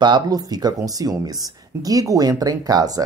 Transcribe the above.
Pablo fica com ciúmes. Guigo entra em casa.